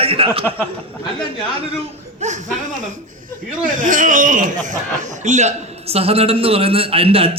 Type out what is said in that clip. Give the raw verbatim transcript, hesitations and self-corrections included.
അല്ല, ഞാനൊരു സഹനടൻ, ഹീറോ അല്ലേ? ഇല്ല, സഹനടൻ എന്ന് പറയുന്നത് എന്റെ.